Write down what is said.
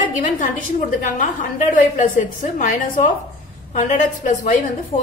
Given condition கொடுத்திருக்காங்கன்னா 100y plus x minus of 100x plus y வந்து.